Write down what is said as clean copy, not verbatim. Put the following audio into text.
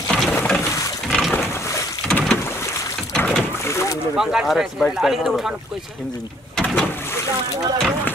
RX bike type engine.